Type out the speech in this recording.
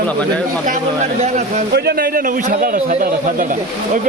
ওইটা না, এটা না, ওই সাদাটা, সাদাটা, সাদাটা। ওই।